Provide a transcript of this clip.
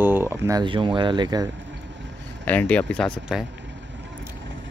अपना रिज्यूम वगैरह लेकर L&T office आ सकता है।